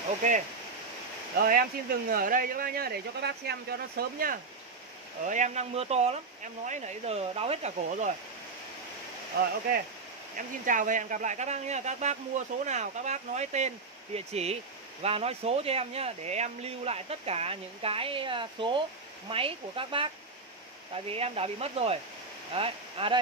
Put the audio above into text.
Ok. Rồi em xin dừng ở đây cho các bác nhá, để cho các bác xem cho nó sớm nhá. Ở em đang mưa to lắm, em nói nãy giờ đau hết cả cổ rồi. Rồi ok. Em xin chào và hẹn gặp lại các bác nhá. Các bác mua số nào các bác nói tên, địa chỉ và nói số cho em nhá, để em lưu lại tất cả những cái số máy của các bác. Tại vì em đã bị mất rồi. Đấy, à đây.